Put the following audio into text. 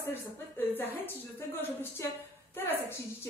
Też zachęcić do tego, żebyście teraz, jak siedzicie